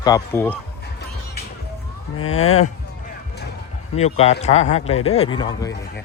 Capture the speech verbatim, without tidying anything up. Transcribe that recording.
กาปู แหม่ มีโอกาสขาหักได้เด้อพี่น้องเลยนี่.